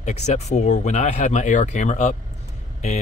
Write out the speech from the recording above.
Except for when I had my AR camera up.